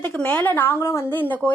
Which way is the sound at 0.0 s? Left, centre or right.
Centre.